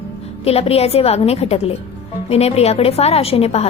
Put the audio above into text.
तिला प्रियाचे वागणे खटकले. विनय प्रियाकडे फार आशेने पाहत.